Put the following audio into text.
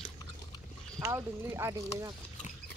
આવ ઢીંગલી, આ ઢીંગલી નાખો.